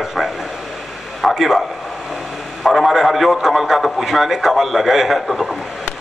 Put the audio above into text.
Man है, की बात है। और हमारे हरजोत कमल का तो पूछना नहीं, कमल लगे है तो।